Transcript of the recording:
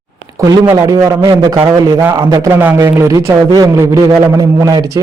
கொல்லிமலை அடிவாரமே இந்த கரவள்ளி தான். அந்த இடத்துல நாங்கள் எங்களுக்கு ரீச் ஆகிறது எங்களுக்கு விடிய காலை மணி 3 ஆயிடுச்சு.